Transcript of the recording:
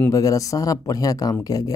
वगैरह सारा बढ़िया काम किया गया।